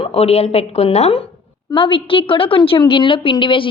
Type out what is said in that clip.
ఒడియాలు పెట్టుకుందాం. మా విక్కీ కూడా కొంచెం గిన్నెలో పిండి వేసి.